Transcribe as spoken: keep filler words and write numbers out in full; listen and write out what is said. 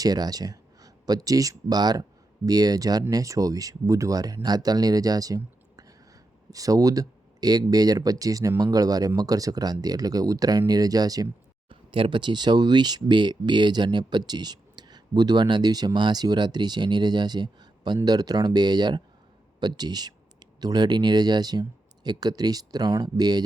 દશેરા છે. પચીસ બાર બે હજાર ને ચોવીસ બુધવારે નાતાલની રજા છે. ચૌદ એક બે હજાર પચીસને મંગળવારે મકર સંક્રાંતિ એટલે કે ઉત્તરાયણની રજા છે. ત્યાર પછી છવ્વીસ બે બે હજાર ને પચીસ બુધવારના દિવસે મહાશિવરાત્રિ છે, એની રજા છે. પંદર ત્રણ બે હજાર પચીસ ધૂળેટીની રજા છે. એકત્રીસ ત્રણ બે.